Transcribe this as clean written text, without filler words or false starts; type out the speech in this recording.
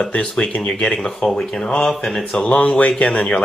But this weekend you're getting the whole weekend off, and it's a long weekend, and you're